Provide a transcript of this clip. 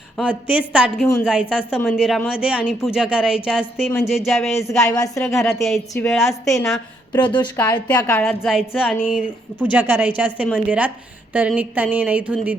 तेच ताट घेऊन जायचं असतं मंदिरामध्ये आणि पूजा करायची असते. म्हणजे ज्या वेळेस गायवासरं घरात यायची वेळ असते ना, प्रदोष काळ, त्या काळात जायचं आणि पूजा करायची असते मंदिरात. तर निघताना ना इथून.